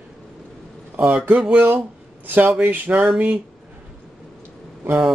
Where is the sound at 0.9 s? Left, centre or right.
Right.